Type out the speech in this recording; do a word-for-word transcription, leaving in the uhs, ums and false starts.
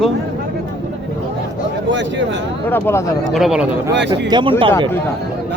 ওটা বলা যাবে না। ওটা বলা যাবে না। আচ্ছা, কেমন টার্গেট?